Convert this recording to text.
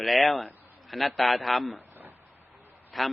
แล้วอนัตตาธรรม